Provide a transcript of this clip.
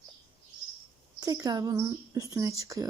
Tekrar bunun üstüne çıkıyorum.